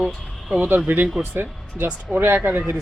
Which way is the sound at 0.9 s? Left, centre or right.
Right.